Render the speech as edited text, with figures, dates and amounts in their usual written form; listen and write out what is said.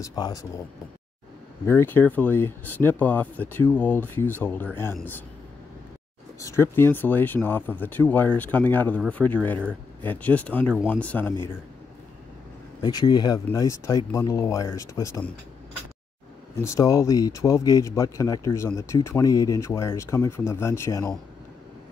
As possible. Very carefully snip off the two old fuse holder ends. Strip the insulation off of the two wires coming out of the refrigerator at just under 1 centimeter. Make sure you have a nice tight bundle of wires, twist them. Install the 12 gauge butt connectors on the two 28-inch wires coming from the vent channel.